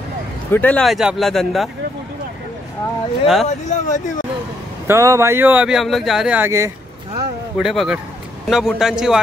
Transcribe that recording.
कुठे लावायचा आपला धंदा? हा? तो भाइयों, अभी हम लोग जा रहे हैं आगे. पुढे पकड ना बुटांची वाट.